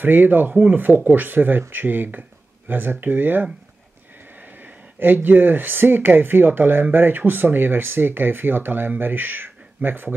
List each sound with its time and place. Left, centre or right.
0.0 s speech: right
4.9 s speech: right